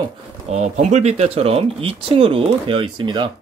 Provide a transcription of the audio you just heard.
범블비 때처럼 2층으로 되어 있습니다.